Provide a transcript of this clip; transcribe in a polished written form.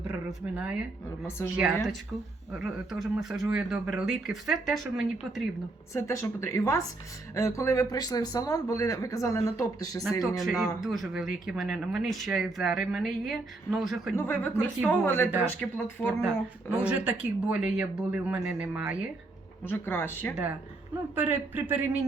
Розминає, Масажує. П'яточку теж масажує добре, литки, все те, що мені потрібно. Це те, що потрібно. І вас, коли ви прийшли в салон, були, ви казали, натоптиші сильні. Натопші і дуже великі мене. Вони ще і зараз в мене є, але вже хоч Ну, ви не ті болі, да. використовували трошки платформу. Да. Ну, вже таких болей, як були, в мене немає. Вже краще. Да. Ну, при переміні.